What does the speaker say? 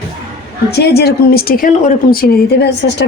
যে যেরকম মিষ্টি খান ওরকম চিনি দিতে চেষ্টা।